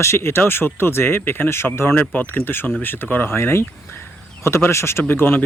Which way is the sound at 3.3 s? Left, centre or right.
Left.